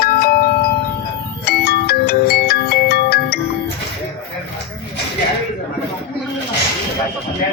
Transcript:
(no speech)